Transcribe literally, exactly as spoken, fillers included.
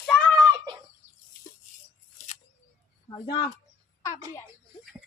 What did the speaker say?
જા. આપણી આવી.